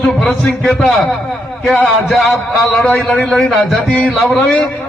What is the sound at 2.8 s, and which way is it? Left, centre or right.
Speech, left.